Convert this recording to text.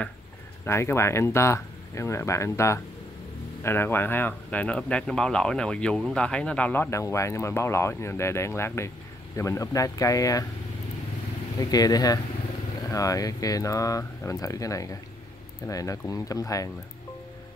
Đấy, các bạn enter, các bạn enter. Đây là các bạn thấy không? Đây nó update nó báo lỗi nè, mặc dù chúng ta thấy nó download đàng hoàng nhưng mà báo lỗi, nhưng để một lát đi. Giờ mình update cái kia đi ha. Rồi cái kia nó, mình thử cái này coi. Cái này nó cũng chấm than nè.